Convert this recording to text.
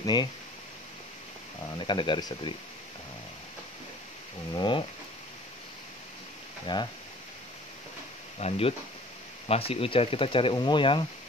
Nih. Nah, ini kan ada garis tadi. Ungu. Ya. Lanjut, masih kita cari ungu yang